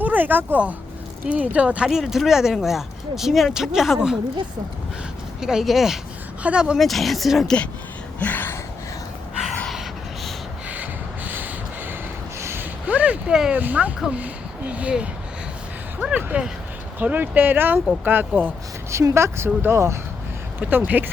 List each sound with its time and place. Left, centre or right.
0.0 s speech: right
1.9 s speech: centre
5.4 s speech: centre
6.7 s speech: centre
8.2 s gasp: left
10.7 s a sound: right
12.4 s a sound: right
12.9 s a sound: right
13.5 s speech: right
18.9 s speech: right
20.6 s speech: right